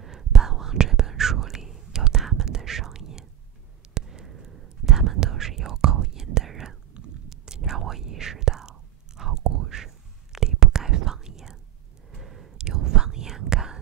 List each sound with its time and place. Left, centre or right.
0.0 s whispering: right